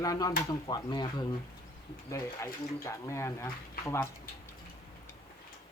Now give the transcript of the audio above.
ลานอนเพิ่นต้องกอดแม่เพิ่น ได้ไออุ่นจากแม่นะเพราะว่า